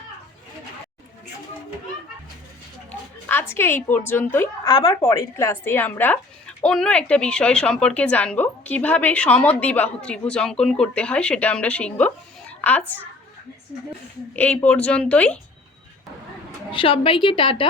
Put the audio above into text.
আজকে এই পর্যন্তই। আবার পরের ক্লাসে আমরা অন্য একটা বিষয় সম্পর্কে জানব, কিভাবে সমদ্বিবাহু ত্রিভুজ অঙ্কন করতে হয় সেটা আমরা শিখব। আজ এই পর্যন্তই, সবাইকে টাটা।